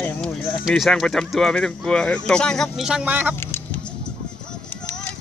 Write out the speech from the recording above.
มีช่างประจำตัวไม่ต้องกลัวตก มีช่างครับ มีช่างมาครับ